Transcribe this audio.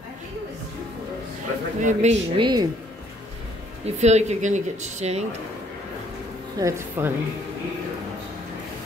I think it was too close. Maybe weird. You feel like you're gonna get shanked? That's funny.